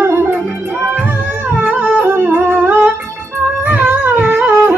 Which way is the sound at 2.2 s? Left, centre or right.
Right.